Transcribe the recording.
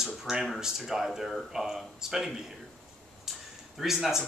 or parameters to guide their spending behavior. The reason that's